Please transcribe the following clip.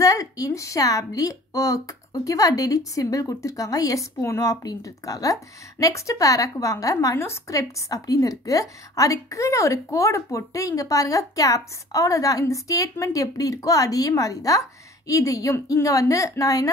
இன் ஷாப்லி work. ஓகேவா? Delete simple கொடுத்துருக்காங்க, S போகணும் அப்படின்றதுக்காக. நெக்ஸ்ட் பேராக்கு வாங்க. மனுஸ்கிரிப்ட்ஸ் அப்படின்னு இருக்குது. அது கீழே ஒரு கோடு போட்டு இங்கே பாருங்கள் கேப்ஸ், அவ்வளோதான். இந்த ஸ்டேட்மெண்ட் எப்படி இருக்கோ அதே மாதிரி தான் இதையும் இங்கே வந்து நான் என்ன